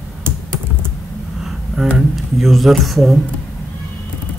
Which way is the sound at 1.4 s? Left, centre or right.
Centre.